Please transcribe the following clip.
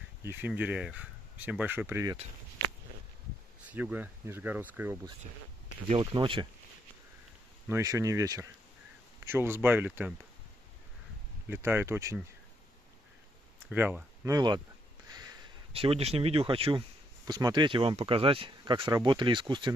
Ефим Диряев. Всем большой привет с юга Нижегородской области. Дело к ночи, но еще не вечер. Пчелы сбавили темп. Летают очень вяло. Ну и ладно. В сегодняшнем видео хочу посмотреть и вам показать, как сработали искусственные.